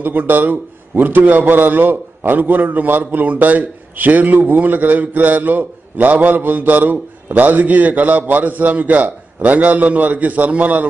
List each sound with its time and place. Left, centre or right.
0.0 s a man's voice: right